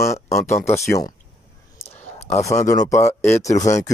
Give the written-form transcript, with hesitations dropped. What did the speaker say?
En tentation, afin de ne pas être vaincu.